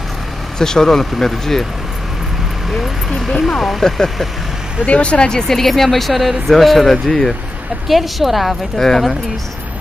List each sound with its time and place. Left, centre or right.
0.6 s speech: centre
3.3 s speech: centre
3.6 s speech: centre
4.8 s speech: left
5.5 s speech: centre
7.9 s speech: centre
8.8 s speech: centre